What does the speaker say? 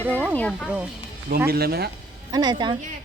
โปร รวมบิลเลยไหมฮะ อันไหนจ๊ะ?